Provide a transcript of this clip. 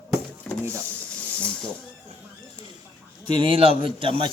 บ่มีดอก ฝนตก ทีนี้เราจะมา